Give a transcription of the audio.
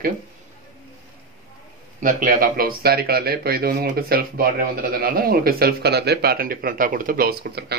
இந்த இருக்கு இல்லையா, தான் ப்ளவுஸ். சாரி கலர்லேயே இப்போ இது வந்து உங்களுக்கு செல்ஃப் பார்டரே வந்துடுறதுனால உங்களுக்கு செல்ஃப் கலர்லேயே பேட்டர்ன் டிஃப்ரெண்ட்டாக கொடுத்து ப்ளவுஸ் கொடுத்துருக்காங்க.